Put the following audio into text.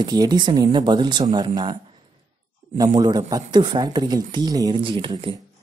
இதுக்கு எடிசன் என்ன பதில் சொன்னார்னா, நம்மளோட 10 ஃபேக்டரிகள் தீயில எரிஞ்சிக்கிட்டு இருக்கு.